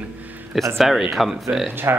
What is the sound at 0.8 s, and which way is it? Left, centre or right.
Speech, centre.